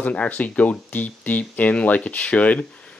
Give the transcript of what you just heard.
Doesn't actually go deep, deep in like it should.